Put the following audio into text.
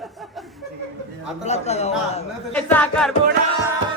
साखरपुडा.